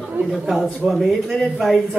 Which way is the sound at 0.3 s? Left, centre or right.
Centre.